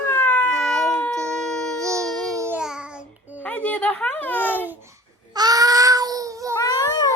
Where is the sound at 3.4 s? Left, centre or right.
Centre.